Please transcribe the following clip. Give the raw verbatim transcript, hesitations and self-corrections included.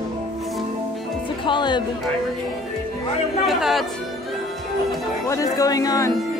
It's a collab. Look at that. What is going on?